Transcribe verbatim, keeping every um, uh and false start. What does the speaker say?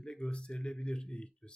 Ile gösterilebilir eğik düzlem.